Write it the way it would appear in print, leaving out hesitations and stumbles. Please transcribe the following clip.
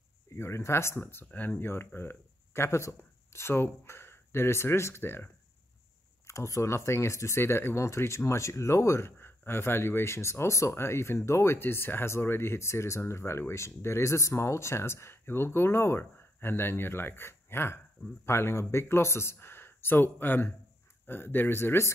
your investment and your capital. So there is a risk there. Also, nothing is to say that it won't reach much lower valuations also, even though it has already hit serious undervaluation. There is a small chance it will go lower, and then you're like, yeah, piling up big losses. So there is a risk.